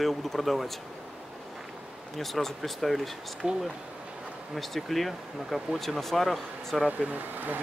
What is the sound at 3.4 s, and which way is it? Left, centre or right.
Speech, centre.